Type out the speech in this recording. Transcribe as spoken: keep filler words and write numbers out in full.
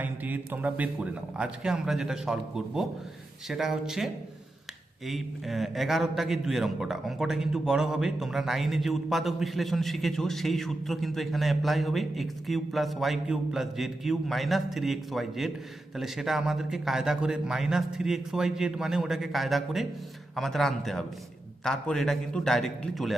Ninety eight তোমরা বের করে নাও। আজকে আমরা যেটা সলভ করব সেটা হচ্ছে এই এগারোর দাগে দুইয়ের অঙ্কটা। অঙ্কটা কিন্তু বড় হবে। তোমরা নাইনে যে উৎপাদক বিশ্লেষণ শিখেছো, সেই সূত্র কিন্তু এখানে অ্যাপ্লাই হবে, x cube plus y cube plus z cube minus three x y z। তাহলে সেটা আমাদেরকে কায়দা করে, minus three x y z মানে ওটাকে কায়দা করে আমাদের আনতে হবে। তারপর এটা কিন্তু ডাইরেক্টলি চলে।